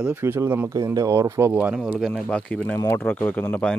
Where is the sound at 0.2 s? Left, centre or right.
Right.